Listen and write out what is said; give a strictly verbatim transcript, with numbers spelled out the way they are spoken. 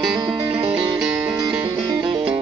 (no speech)